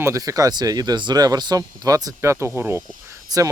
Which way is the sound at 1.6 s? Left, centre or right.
Right.